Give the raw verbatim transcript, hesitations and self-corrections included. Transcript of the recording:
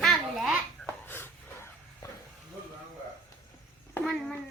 ข้าวนี่แหละ มันมัน